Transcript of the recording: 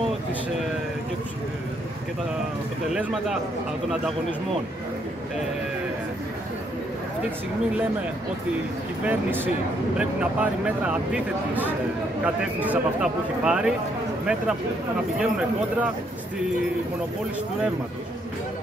Και τα αποτελέσματα των ανταγωνισμών. Αυτή τη στιγμή λέμε ότι η κυβέρνηση πρέπει να πάρει μέτρα αντίθετης κατεύθυνσης από αυτά που έχει πάρει, μέτρα που να πηγαίνουν κόντρα στη μονοπόληση του ρεύματος.